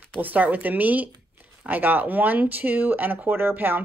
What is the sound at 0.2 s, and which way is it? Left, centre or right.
Speech, right.